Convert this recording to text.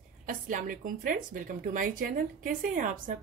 अस्सलाम वालेकुम friends, welcome to my channel. कैसे हैं आप सब?